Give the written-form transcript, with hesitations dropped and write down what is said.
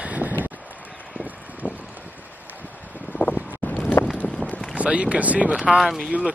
So you can see behind me, you look.